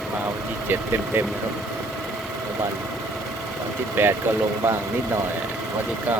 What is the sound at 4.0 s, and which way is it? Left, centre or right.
Speech, right.